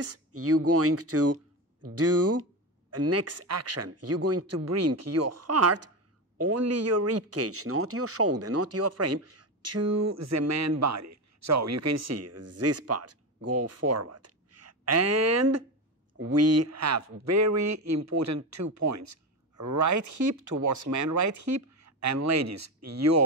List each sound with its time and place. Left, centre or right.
0.0 s speech: right